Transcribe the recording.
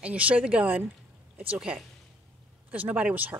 and you show the gun, it's okay. Because nobody was hurt.